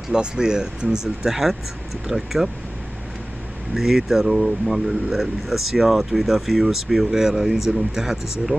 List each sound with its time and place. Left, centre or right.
0.1 s speech: centre
3.7 s speech: centre